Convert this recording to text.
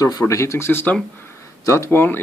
For the heating system. That one